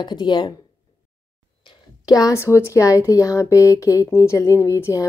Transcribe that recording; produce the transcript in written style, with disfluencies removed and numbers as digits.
रख दिया है। क्या सोच के आए थे यहाँ पे कि इतनी जल्दी नवीद जो है।